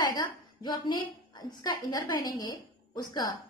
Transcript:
आएगा जो अपने इसका इनर पहनेंगे उसका।